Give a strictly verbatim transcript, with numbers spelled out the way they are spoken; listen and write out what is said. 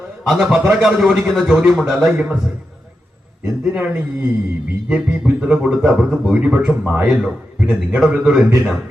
അന്ന് പത്രക്കാർ ചോദിക്കുന്ന ചോദ്യമുണ്ട്, അല്ല E M S, എന്തിനാണ് ഈ B J P പിന്തുണ കൊടുത്ത് അവർക്ക് ഭൂരിപക്ഷം ആയല്ലോ, പിന്നെ നിങ്ങളുടെ പിന്തുണ എന്തിനാ?